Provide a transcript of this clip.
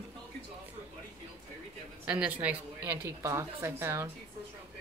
And this nice antique box I found.